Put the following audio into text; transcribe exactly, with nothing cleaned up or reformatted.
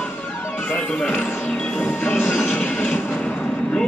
South America. Concert.